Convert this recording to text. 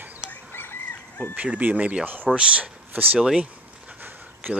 What appear to be maybe a horse facility. Okay,